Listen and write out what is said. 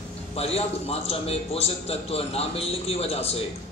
पर्याप्त मात्रा में पोषक तत्व न मिलने की वजह से।